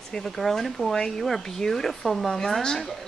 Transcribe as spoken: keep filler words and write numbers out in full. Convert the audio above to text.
So we have a girl and a boy. You are beautiful, Mama.